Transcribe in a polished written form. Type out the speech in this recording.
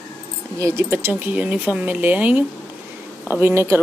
ये जी बच्चों की यूनिफॉर्म में ले आई हूँ, अब इन्हें करूँ।